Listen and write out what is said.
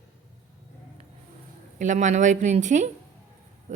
ఇలా మన వైపు నుంచి.